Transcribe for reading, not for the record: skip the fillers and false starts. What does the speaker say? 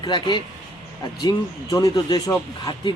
রাখে। আর জিঙ্ক জনিত যেসব ঘাটতি।